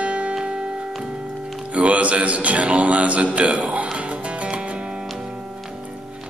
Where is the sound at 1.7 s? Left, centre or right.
Right.